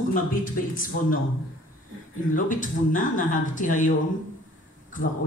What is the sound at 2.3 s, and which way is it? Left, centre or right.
A man's voice, left.